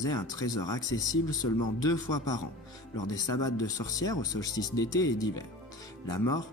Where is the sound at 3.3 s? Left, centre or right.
Left.